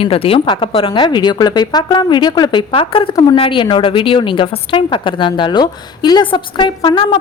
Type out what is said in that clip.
அப்படின்றதையும் பார்க்க போகிறோங்க. வீடியோக்குள்ளே போய் பார்க்கலாம். வீடியோக்குள்ளே போய் பார்க்கறதுக்கு முன்னாடி என்னோட வீடியோ நீங்கள் ஃபஸ்ட் டைம் பார்க்குறதா இருந்தாலோ இல்லை சப்ஸ்கிரைப் பண்ணாமல்